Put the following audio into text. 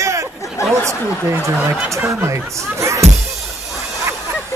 Old school days are like termites.